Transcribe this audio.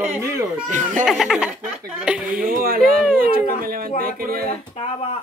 Dormido, pero no hubieron cohetes, gracias a Dios. Yo a las 8 que me levanté quería... Estaba.